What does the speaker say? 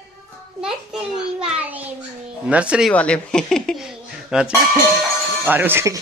Nursery वाले में। Nursery वाले में। अच्छा, और उसका।